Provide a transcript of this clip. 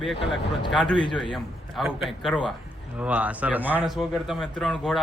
2 કલાક રોજ કાઢવી જોઈએ એમ, આવું કંઈક કરવા. વાહ, સરસ. માણસ વગર તમે ત્રણ ઘોડા.